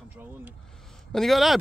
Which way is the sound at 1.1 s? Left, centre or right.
Centre.